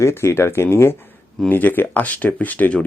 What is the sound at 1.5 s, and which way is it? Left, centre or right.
Speech, left.